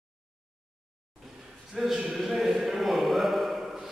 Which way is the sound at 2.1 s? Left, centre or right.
Centre.